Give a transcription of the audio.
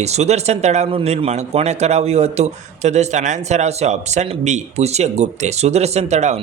સુદર્શન તળાવનું નિર્માણ કોણે કરાવ્યું હતું? તો દોસ્તો, આના આન્સર આવશે ઓપ્શન બી, પુષ્યગુપ્તે. સુદર્શન તળાવ.